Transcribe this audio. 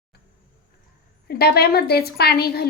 डब्यामध्येच पाणी घालून.